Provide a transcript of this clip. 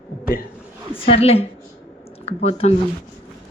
సర్లే, పోతాను.